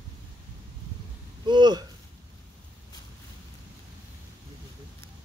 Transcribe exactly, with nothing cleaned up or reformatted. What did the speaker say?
Oh.